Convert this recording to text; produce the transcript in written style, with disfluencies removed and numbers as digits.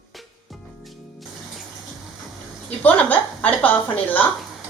இப்போ நம்ம அடுப்பை ஆஃப் பண்ணிடலாம்.